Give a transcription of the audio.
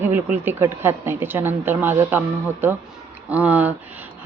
बिलकुल तिखट खात नाही. त्याच्यानंतर माझं काम होतं.